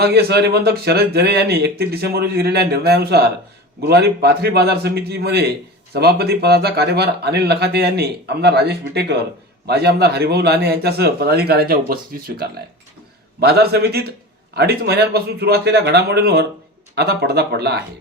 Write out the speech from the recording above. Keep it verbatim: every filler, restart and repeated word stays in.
विभागीय सहनिबंधक शरद जरे यांनी एकतीस डिसेंबर रोजी दिलेल्या निर्णयानुसार गुरुवारी पाथरी बाजार समितीमध्ये सभापती पदाचा कार्यभार अनिल नखाते यांनी आमदार राजेश विटेकर, माजी आमदार हरिभाऊ लहाने यांच्यासह पदाधिकाऱ्यांच्या उपस्थितीत स्वीकारला आहे. बाजार समितीत अडीच महिन्यांपासून सुरू असलेल्या घडामोडींवर आता पडदा पडला आहे.